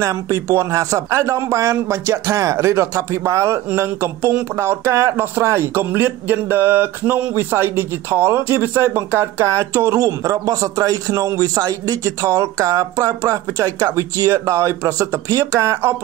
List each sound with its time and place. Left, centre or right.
0.0 s a man's voice: right